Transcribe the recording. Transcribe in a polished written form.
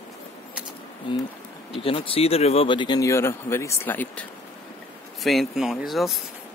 You cannot see the river, but you can hear a very slight faint noise of